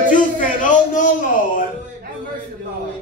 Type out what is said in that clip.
You said, oh no, Lord.